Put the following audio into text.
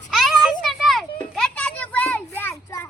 এই।